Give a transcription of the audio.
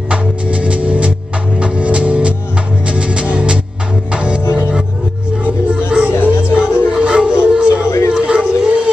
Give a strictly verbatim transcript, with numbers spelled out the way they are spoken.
Uh, I don't think that's the problem. It's not gonna clip with the speakers. That's that's monitoring the overall. So maybe it's compressing.